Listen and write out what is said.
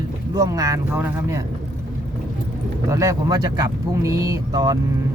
ร่วมงานเขานะครับเนี่ย ตอนแรกผมว่าจะกลับพรุ่งนี้ตอน